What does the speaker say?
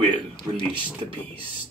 Will release the beast.